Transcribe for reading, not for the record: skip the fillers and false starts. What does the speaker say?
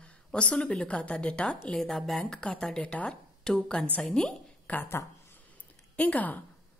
వసూలు బిల్లు ఖాతా డెటార్ లేదా బ్యాంక్ ఖాతా debtor to consignee ఖాతా. ఇంకా.